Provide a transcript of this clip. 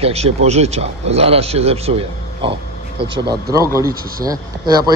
Jak się pożycza, to zaraz się zepsuje. O, to trzeba drogo liczyć, nie? To ja.